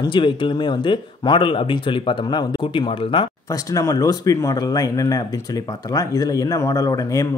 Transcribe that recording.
5 வெஹிக்கிளுமே வந்து மாடல் அப்படின்னு சொல்லி பார்த்தோம்னா வந்து ஸ்கூட்டி மாடல் தான். ஃபஸ்ட்டு நம்ம லோ ஸ்பீட் மாடல்லாம் என்னென்ன அப்படின்னு சொல்லி பார்த்தலாம். இதில் என்ன மாடலோட நேம்